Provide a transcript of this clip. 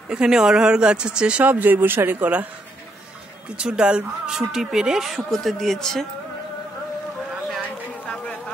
এখানে অড়হর গাছ আছে, সব জৈব সারে করা। কিছু ডাল শুটি পেরে শুকোতে দিয়েছে।